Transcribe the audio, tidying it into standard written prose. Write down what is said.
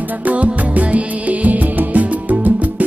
Ma moogtahay?